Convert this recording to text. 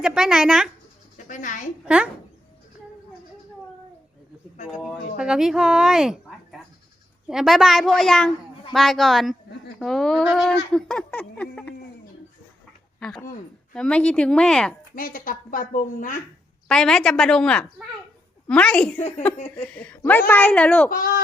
จะไปไหนนะ จะไปไหน ฮะ ไปกับพี่พลอย bye bye พวกยัง bye ก่อน โอ้ย อ่ะ ไม่คิดถึงแม่ แม่จะกลับปาปงนะ ไปไหมจำปาดงอ่ะ ไม่ ไม่ไปเหรอลูก